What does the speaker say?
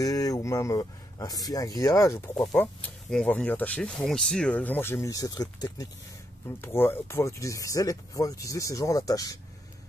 Ou même un grillage, pourquoi pas, où on va venir attacher. Bon, ici, moi j'ai mis cette technique pour pouvoir utiliser ficelle et pour pouvoir utiliser ce genre d'attache.